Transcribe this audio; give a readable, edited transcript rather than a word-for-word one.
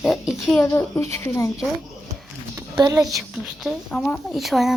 Ya 2 ya da 3 gün önce Bella çıkmıştı ama hiç oynamadım.